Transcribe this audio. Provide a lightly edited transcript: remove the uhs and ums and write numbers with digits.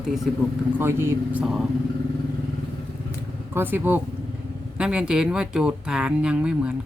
ที่ 16 ถึงข้อ 22 ข้อ 16 นักเรียนจะเห็นว่าโจทย์ฐานยังไม่เหมือน